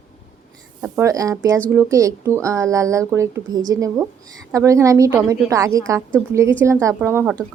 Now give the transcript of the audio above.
তারপর পেঁয়াজগুলোকে একটু লাল লাল করে একটু ভেজে নেব। তারপর এখানে আমি টমেটোটা আগে কাটতে ভুলে গেছিলাম, তারপর আমার হঠাৎ।